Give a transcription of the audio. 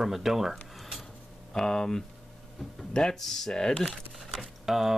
From a donor. That said,